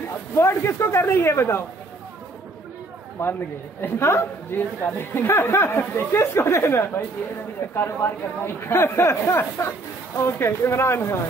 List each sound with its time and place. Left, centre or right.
0.4 s speech: left
3.2 s a man's voice: left